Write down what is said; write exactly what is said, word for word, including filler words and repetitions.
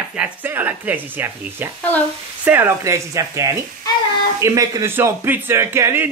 Yes, say hello, Crazy Chef Lisa. Hello. Say hello, Crazy Chef Kenny. Hello. You're making us own pizza, Kenny.